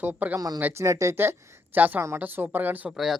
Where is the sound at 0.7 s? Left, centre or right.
Right.